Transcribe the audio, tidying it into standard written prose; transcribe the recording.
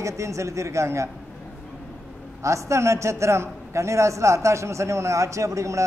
ஆதிக்கத்தையும் செலுத்தியிருக்காங்க. அஸ்த நட்சத்திரம் கன்னிராசியில் அர்த்தாஷ்டம சனி உனக்கு ஆட்சியாக பிடிக்க முடியாத.